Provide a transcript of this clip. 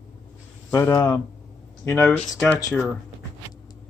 But you know, it's got your